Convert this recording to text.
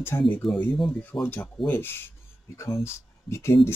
Time ago, even before Jack Welch became the